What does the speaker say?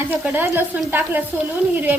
माझ्याकडं लसूण टाकला सोलून, हिरव्या.